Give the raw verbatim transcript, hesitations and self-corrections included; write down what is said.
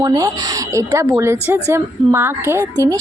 মনে এটা বলেছে যে মাকে তিনি।